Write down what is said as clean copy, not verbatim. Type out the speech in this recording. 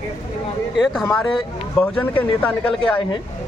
एक हमारे बहुजन के नेता निकल के आए हैं।